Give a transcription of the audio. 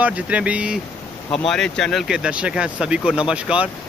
जितने भी हमारे चैनल के दर्शक हैं सभी को नमस्कार।